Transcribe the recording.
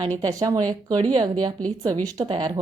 आणि त्याच्यामुळे कढी अगदी आपली चविष्ट तयार होणार.